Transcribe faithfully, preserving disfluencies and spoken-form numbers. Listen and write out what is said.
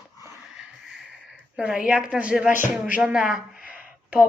Dobra, jak nazywa się żona?